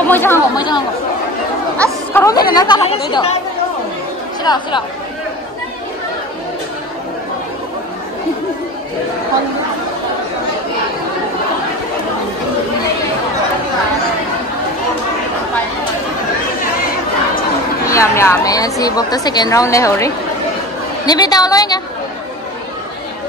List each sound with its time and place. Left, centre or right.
0.1 s a woman's voice: centre
2.1 s a woman's voice: centre
4.4 s speech: centre
17.8 s a woman's voice: centre